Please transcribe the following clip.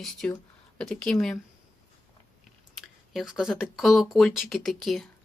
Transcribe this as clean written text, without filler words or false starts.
Такими, як сказати, колокольчики такі.